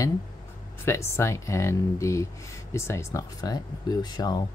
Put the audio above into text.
Flat side and this side is not flat. We shall